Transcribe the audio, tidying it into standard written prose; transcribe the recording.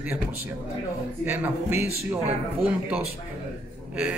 10%. En auspicio, en puntos.